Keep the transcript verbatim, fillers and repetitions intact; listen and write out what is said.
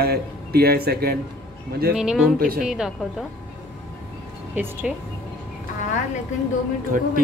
T I second म्हणजे दोन minimum किती पेशंट. दाखवतो हिस्ट्री? हाँ, लेकिन दो मिनट रुको. थर्टी.